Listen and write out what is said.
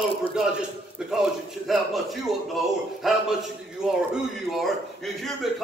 For God just because how much you know, how much you are, who you are. You're here because